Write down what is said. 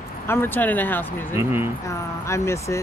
I'm returning to house music. I miss it.